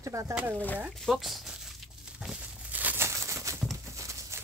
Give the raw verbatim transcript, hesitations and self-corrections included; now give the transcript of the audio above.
About that earlier. Books.